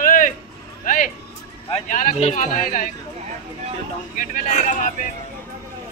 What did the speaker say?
भाई।